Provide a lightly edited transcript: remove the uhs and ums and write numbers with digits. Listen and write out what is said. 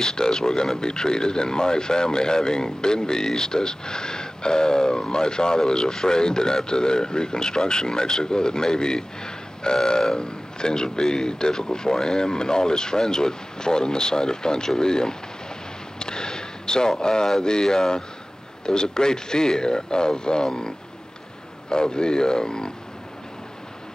Villistas were going to be treated, and my family having been Villistas, my father was afraid that after the Reconstruction in Mexico that maybe things would be difficult for him, and all his friends would fought on the side of Pancho Villa. So there was a great fear of the